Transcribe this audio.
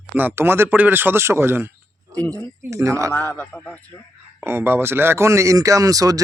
না, তোমাদের পরিবারের সদস্য কজন? তিনজন। তিনজন। আমার মা, বাবা ছিল। ও, বাবা ছিল। এখন ইনকাম সোর্স।